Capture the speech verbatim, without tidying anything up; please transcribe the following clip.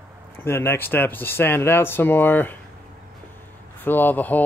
The next step is to sand it out some more, fill all the holes.